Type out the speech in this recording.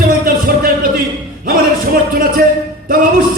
এবং তার সরকারের প্রতি আমাদের সমর্থন আছে। তবে অবশ্যই।